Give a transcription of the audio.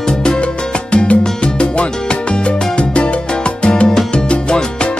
One. One.